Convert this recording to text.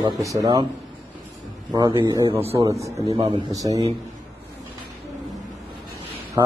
والسلام. وهذه أيضا صورة الإمام الحسين.